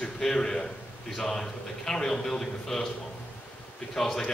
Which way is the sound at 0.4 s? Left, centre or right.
Centre.